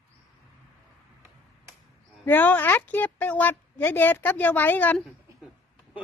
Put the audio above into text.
เดี๋ยวอัดคลิปไปอวดยายเดชกับยายไหวก่อน